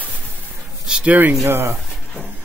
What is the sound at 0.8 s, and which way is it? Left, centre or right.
Speech, centre.